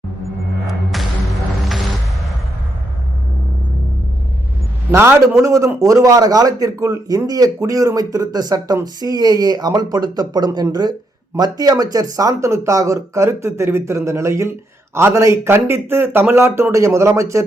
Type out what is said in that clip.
நாடு முழுவதும் ஒரு வார காலத்திற்குள் இந்திய குடியுரிமை திருத்த சட்டம் CAA அமல்படுத்தப்படும் என்று மத்திய அமைச்சர் சாந்தனு தாகூர் கருத்து தெரிவித்திருந்த நிலையில் அதனை கண்டித்து தமிழ்நாட்டினுடைய முதலமைச்சர்.